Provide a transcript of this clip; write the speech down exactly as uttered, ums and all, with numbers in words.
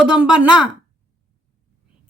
জগদম্বা না।